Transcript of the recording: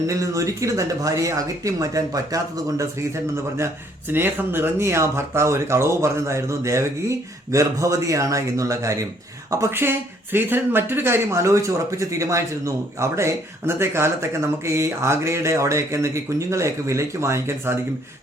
തന്നിൽ നിന്നൊരിക്കലും തന്റെ ഭാര്യയെ അകറ്റി മാറ്റാൻ പറ്റാത്തത് കൊണ്ട് ശ്രീധരൻ എന്ന് പറഞ്ഞ സ്നേഹം നിറഞ്ഞ ആ ഭർത്താവ് ഒരു കളവ് പറഞ്ഞതായിരുന്നു ദേവകി ഗർഭവതിയാണ് എന്നുള്ള കാര്യം. പക്ഷേ ശ്രീധരൻ മറ്റൊരു കാര്യം ആലോചിച്ച് ഉറപ്പിച്ച് തീരുമാനിച്ചിരുന്നു. അവിടെ അന്നത്തെ കാലത്തൊക്കെ നമുക്ക് ഈ ആഗ്രയുടെ അവിടെയൊക്കെ എന്നൊക്കെ കുഞ്ഞുങ്ങളെയൊക്കെ വിലയ്ക്ക് വാങ്ങിക്കാൻ സാധിക്കും.